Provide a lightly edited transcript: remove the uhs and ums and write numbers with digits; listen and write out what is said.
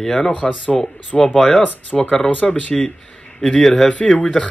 عيانه وخاصو soit paillasse soit كروسه باش يديرها فيه ويدخل.